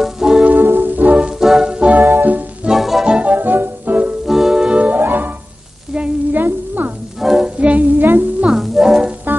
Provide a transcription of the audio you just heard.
人人忙，人人忙。